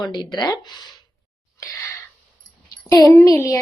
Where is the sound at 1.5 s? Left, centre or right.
Left.